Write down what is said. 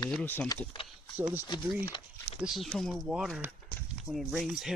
A little something. So this debris, this is from where water, when it rains heavy.